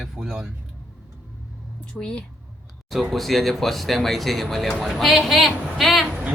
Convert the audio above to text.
Full on. જોઈએ. સો ખુશી આજે ફર્સ્ટ ટાઈમ આવી છે હિમાલયા મોલમાં. હે હે હે.